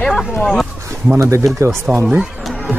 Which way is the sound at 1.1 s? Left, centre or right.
Right.